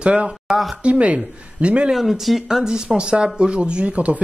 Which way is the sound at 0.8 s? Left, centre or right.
Right.